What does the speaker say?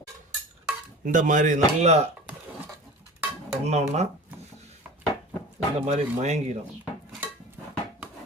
இந்த மாதிரி நல்லா பண்ணோம்னா இந்த மாதிரி மயங்கிடும்.